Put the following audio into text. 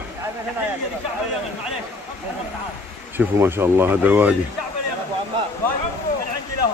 شوفوا ما شاء الله هذا الوادي.